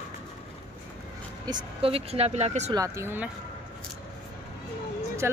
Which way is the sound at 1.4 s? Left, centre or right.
Right.